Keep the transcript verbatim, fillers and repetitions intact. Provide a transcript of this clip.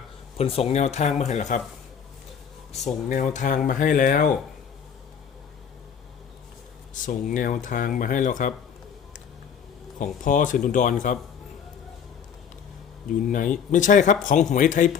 เพิ่นส่งแนวทางมาให้แล้วครับ ส่งแนวทางมาให้แล้ว ส่งแนวทางมาให้แล้วครับ ของพ่อเซนอุดรครับ อยู่ไหนไม่ใช่ครับของหวยไทย